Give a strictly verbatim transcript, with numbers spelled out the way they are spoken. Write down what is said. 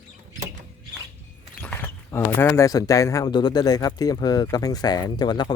เอ่อถ้าท่านใดสนใจนะฮะมาดูรถได้เลยครับที่อำเภอกำแพงแสนจังหวัดนคร